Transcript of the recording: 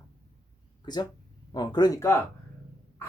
그죠? 그러니까.